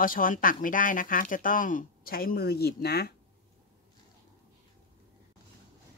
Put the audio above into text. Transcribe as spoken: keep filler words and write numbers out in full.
เอาช้อนตักไม่ได้นะคะ จะต้องใช้มือหยิบนะ